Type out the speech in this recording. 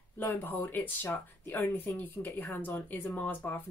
Lo and behold, it's shut. The only thing you can get your hands on is a Mars bar from